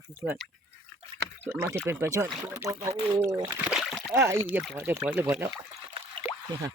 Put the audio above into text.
เพื่อน ส่วนมากจะเป็นปลาช่อนตัวโตๆ โอ้ยเรียบร้อยเรียบร้อยเรียบร้อยแล้ว นี่ค่ะ